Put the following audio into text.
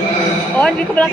Oh, di ke belakang.